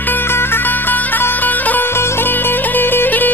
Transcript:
(no speech)